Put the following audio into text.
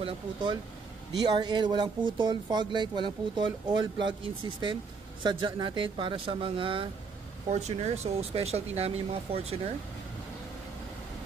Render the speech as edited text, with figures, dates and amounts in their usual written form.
Walang putol. DRL, walang putol. Fog light, walang putol. All plug-in system. Sadya natin para sa mga Fortuner. So, specialty namin yung mga Fortuner.